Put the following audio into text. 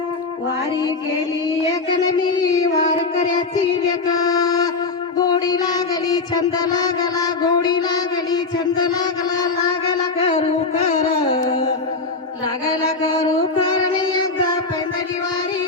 वारी केली एकन मी वारकऱ्याची लेक. गोडी लागली छंद लागला, गोडी लागली छंद लागला, लागला करू कर, लागला करू कर एकदा पैंदली वारी.